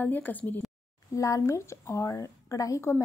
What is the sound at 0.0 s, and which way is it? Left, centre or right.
Speech, left.